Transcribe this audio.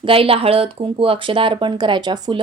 गाईला हळद कुंकू अक्षदा अर्पण करायच्या, फुलं.